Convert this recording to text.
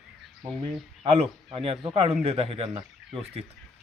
मग मी आलो आणि आता तो काढून देत आहे त्यांना व्यवस्थित.